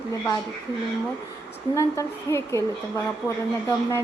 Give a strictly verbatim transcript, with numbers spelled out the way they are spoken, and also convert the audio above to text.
बारीक लिंबू. नंतर हे केलं तर बघा, पोरांना दम नाही.